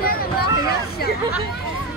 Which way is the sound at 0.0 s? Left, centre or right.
Left.